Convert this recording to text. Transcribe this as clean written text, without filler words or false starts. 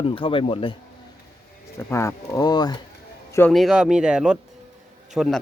นเข้าไปหมดเลย สภาพ โอ้ย ช่วงนี้ก็มีแต่รถ ชนห